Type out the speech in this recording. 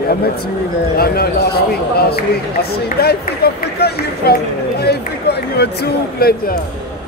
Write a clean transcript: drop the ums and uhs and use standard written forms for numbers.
I met you in. I know, last week. I see, don't think I forgot you, bro. I ain't forgotten you at all, pleasure.